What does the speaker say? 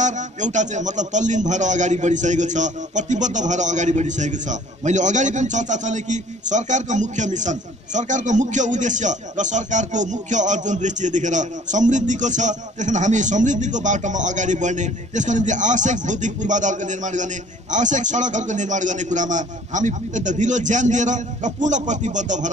एउटा चाहिँ मतलब तल्लीन भएर अगाडि बढिसकेको छ, प्रतिबद्ध भएर अगाडि बढिसकेको छ। मैले अगाडि पनि चर्चा चले कि सरकारको मुख्य मिसन, सरकारको मुख्य उद्देश्य र सरकारको मुख्य अर्जुन दृष्टि यतिखेर समृद्धिको छ। त्यसकारण हामी समृद्धिको बाटोमा अगाडि बढ्ने, त्यसको निम्ति आवश्यक भौतिक पूर्वाधारको निर्माण गर्ने, आवश्यक सडकहरूको निर्माण गर्ने कुरामा हामी दिलो ज्यान दिएर र पूर्ण प्रतिबद्ध भएर।